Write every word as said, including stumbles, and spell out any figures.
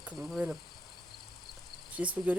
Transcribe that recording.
Bakın, bu benim. Şu ismi görüyor.